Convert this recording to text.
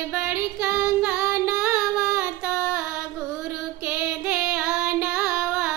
बड़ी कंगनवा त गुरु के ध्यानवा।